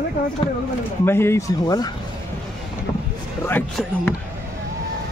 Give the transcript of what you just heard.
मैं यही से हूँ ना, राइट साइड हूँ।